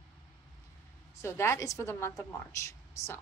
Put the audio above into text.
So that is for the month of March. So.